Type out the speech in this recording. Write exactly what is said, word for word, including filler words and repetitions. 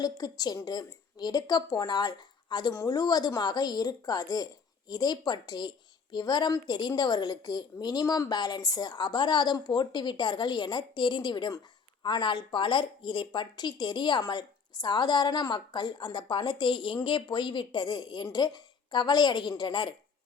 களுக்கு சென்று எடுக்கப் போனால் அது முழுவதுமாக இருக்காது. இதைப்பற்றி விவரம் தெரிந்தவர்களுக்கு மினிமம் பேலன்ஸ் அபராதம் போட்டுவிட்டார்கள் என தெரிந்துவிடும். ஆனால் பலர் இதைப்பற்றி தெரியாமல் சாதாரண மக்கள் அந்த பணத்தை எங்கே போய்விட்டது என்று கவலையடைகின்றனர்.